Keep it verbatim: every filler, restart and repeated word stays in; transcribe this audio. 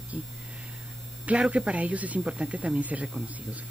Aquí. Claro que para ellos es importante también ser reconocidos.